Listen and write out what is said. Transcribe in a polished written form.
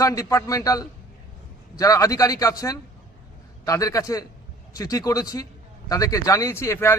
Departmental যারা আধিকারিক আছেন তাদের কাছে চিঠি করেছি, তাদেরকে জানিয়েছি এফআইআর।